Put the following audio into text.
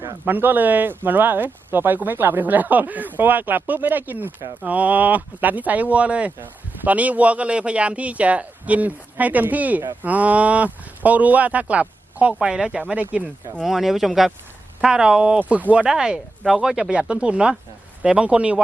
มันก็เลยมันว่าเอ้ยต่อไปกูไม่กลับเลยแล้ว เพราะว่ากลับปุ๊บไม่ได้กิน ครับ อ๋อดัดนิสัยวัวเลย ครับ ตอนนี้วัวก็เลยพยายามที่จะกินให้เต็มที่ ครับ อ๋อเพราะรู้ว่าถ้ากลับคอกไปแล้วจะไม่ได้กิน ครับ อ๋อเนี่ยผู้ชมครับ ถ้าเราฝึกวัวได้เราก็จะประหยัดต้นทุนเนาะ ครับ แต่บางคนนี่